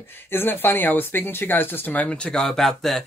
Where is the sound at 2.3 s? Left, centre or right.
Centre.